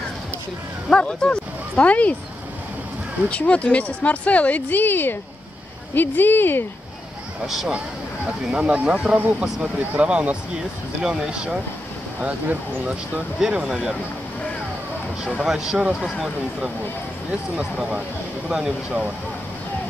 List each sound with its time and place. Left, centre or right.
0.8 s speech: centre
3.3 s a woman's voice: left
7.4 s speech: centre
8.3 s speech: right
11.0 s speech: centre
12.2 s speech: right
13.4 s speech: centre
15.2 s speech: centre
18.5 s speech: centre